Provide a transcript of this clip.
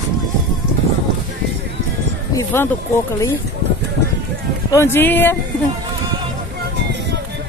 Ivan do Coco ali. Bom dia.